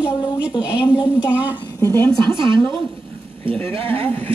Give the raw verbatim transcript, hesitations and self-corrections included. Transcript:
Giao lưu với tụi em lên ca thì tụi em sẵn sàng luôn. Thì đó hả?